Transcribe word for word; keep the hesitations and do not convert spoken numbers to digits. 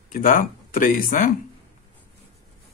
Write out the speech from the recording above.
Que dá três, né?